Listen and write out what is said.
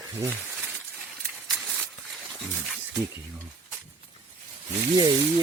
Скільки його? Є, є.